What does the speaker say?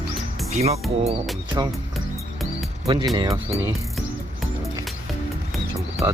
비 맞고 엄청 번지네요, 순이. 이렇게 전부 따.